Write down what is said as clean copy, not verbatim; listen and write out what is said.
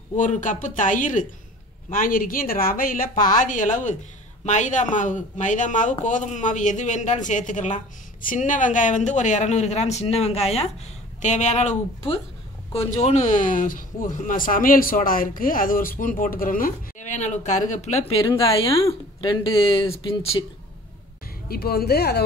ஒரு கப்பு தயிர் வாங்கியிருக்கேன். இந்த ரவையில் பாதி அளவு மைதா மாவு கோதுமை மாவு எது வேணாலும் சேர்த்துக்கலாம். சின்ன வெங்காயம் வந்து ஒரு 200 கிராம் சின்ன வெங்காயம், தேவையான அளவு உப்பு, கொஞ்சோண்டு சமையல் சோடா இருக்குது, அது ஒரு ஸ்பூன் போட்டுக்கிறோன்னு. தேவையான அளவு கருவேப்பிலை, பெருங்காயம் 2 பிஞ்சு. இப்போ வந்து அதை